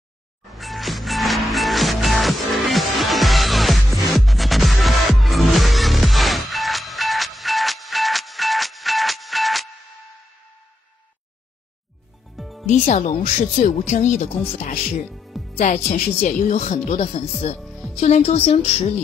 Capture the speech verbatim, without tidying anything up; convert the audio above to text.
李小龙是最无争议的功夫大师，在全世界拥有很多的粉丝，就连周星驰、李。